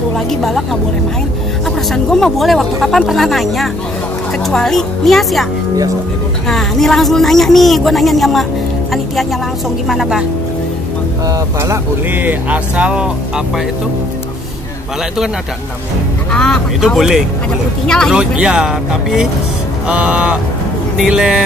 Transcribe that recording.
Lagi balak nggak boleh main. Ah, perasaan gue mah boleh, waktu kapan pernah nanya? Kecuali Nias ya. Nah, ini langsung nanya nih, gue nanya nih sama panitianya langsung, gimana, Bah? Balak boleh, asal apa itu? Balak itu kan ada 6 ya. Itu boleh. Ada putihnya lah. Terus ya, tapi nilai.